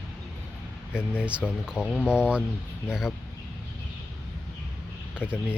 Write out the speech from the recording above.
เป็นในส่วนของมอญนะครับ ก็จะมี